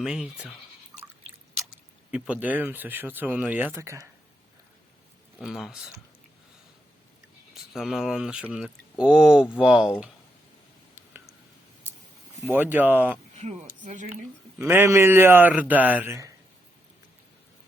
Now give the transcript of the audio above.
Миється. І подивимося, що це воно є таке у нас. Саме головне, щоб не. О, вау! Бодя! Що, зажаліть? Ми мільярдери.